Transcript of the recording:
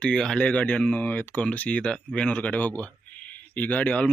ಈ ಹಳೆ ಗಾಡಿಯನ್ನು ಎತ್ಕೊಂಡು ಸೀದಾ ವೇಣೂರು ಕಡೆ ಹೋಗುವ. ಈ ಗಾಡಿ.